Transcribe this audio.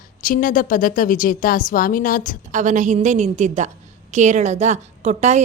ಚಿನ್ನದ ಪದಕ ವಿಜೇತ ಸ್ವಾಮಿನಾಥ್ ಅವನ ಹಿಂದೆ ನಿಂತಿದ್ದ. ಕೇರಳದ ಕೊಟ್ಟಾಯಂನ.